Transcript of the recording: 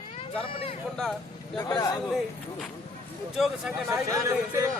జరపనీయకుండా ఎమ్మెల్సీని, ఉద్యోగ సంఘ నాయకుల్ని.